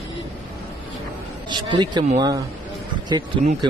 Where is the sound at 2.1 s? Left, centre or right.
Centre.